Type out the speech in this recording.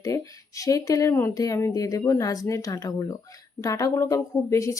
সেই তেলের মধ্যে আমি দিয়ে দেবো নাজনের ডাঁটাগুলো। ডাঁটাগুলোকে আমি খুব বেশি